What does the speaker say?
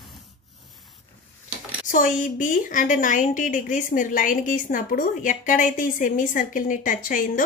So ఈ B అంటే 90 degrees మీరు లైన్ గీసినప్పుడు ఎక్కడైతే ఈ సెమీ సర్కిల్ని టచ్ అయిందో.